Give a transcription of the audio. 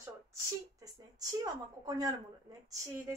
ちですね。ちはまあここにあるものね。ちで。